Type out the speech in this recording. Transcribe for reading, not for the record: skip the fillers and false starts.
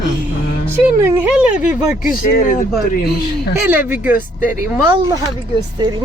Şunun hele bir bakışına Seyredip bak. duruyormuş. Hele bir göstereyim. Vallahi bir göstereyim.